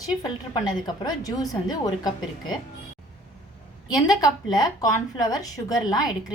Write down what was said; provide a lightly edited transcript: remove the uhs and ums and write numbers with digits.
Filter பண்ணதுக்கப்புறம் juice வந்து 1 cup இருக்குது. எந்த கப்பில் கார்ன்ஃப்ளவர் சுகர்லாம் எடுக்கிறீங்க?